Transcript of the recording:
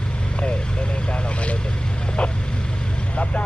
เอ้ยดำเนินการออกมาเลย รับทราบ